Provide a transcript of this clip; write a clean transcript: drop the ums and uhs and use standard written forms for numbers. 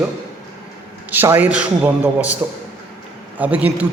চায়ের সুবন্দোবস্ত। আমি কিন্তু।